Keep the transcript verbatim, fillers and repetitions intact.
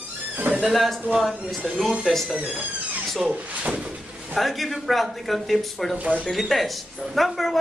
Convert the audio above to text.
And the last one is the New Testament. So, I'll give you practical tips for the quarterly test. Number one.